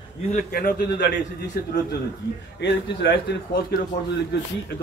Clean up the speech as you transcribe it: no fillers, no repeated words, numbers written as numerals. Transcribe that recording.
জিনিসগুলো কেন তুলে দাঁড়িয়েছে জিনিসটা তুলে ধরেছি। এই দেখছি রাজস্থানি ফলস কেন ফলস দেখতে পাচ্ছি।